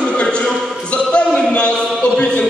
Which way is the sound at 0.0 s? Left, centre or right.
Left.